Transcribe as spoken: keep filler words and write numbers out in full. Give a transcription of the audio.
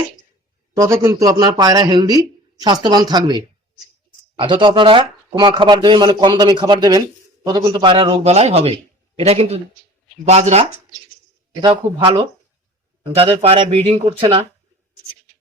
তত কিন্তু আপনার পায়রা হেলদি, স্বাস্থ্যবান থাকবে। আর যত আপনারা কমা খাবার দেবেন, মানে কম দামি খাবার দেবেন, তত কিন্তু পায়রা রোগ বালাই হবে। এটা কিন্তু বাজরা, এটাও খুব ভালো যাদের পায়রা ব্রিডিং করছে না।